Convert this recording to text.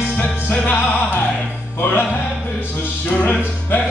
Steps and now higher, for I have this assurance that.